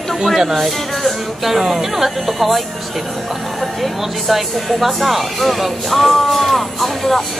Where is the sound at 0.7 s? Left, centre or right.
Centre.